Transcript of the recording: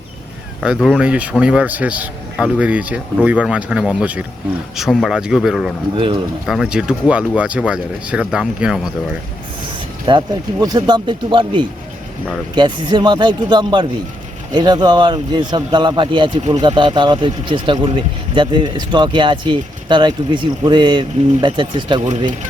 আরে ধরুন এই যে শনিবার শেষ আলু বেরিয়েছে, রবিবার মাঝখানে বন্ধ ছিল, সোমবার আজকেও বেরোলো না, বেরোলো না। তার মানে যেটুকু আলু আছে বাজারে সেটার দাম কীরকম হতে পারে? তার তো কি বলছে, দাম তো একটু বাড়বেই। বাড়বে। ক্যাসিসের মাথায় একটু দাম বাড়বেই। এটা তো আবার যেসব দালাপাটি আছে কলকাতায়, তারা তো একটু চেষ্টা করবে যাতে স্টকে আছে, তারা একটু বেশি করে বেচার চেষ্টা করবে।